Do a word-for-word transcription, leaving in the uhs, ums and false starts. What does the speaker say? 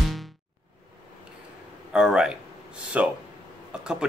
All right, so a couple